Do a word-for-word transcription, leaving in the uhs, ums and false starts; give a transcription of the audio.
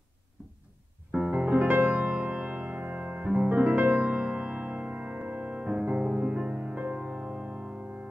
(no speech)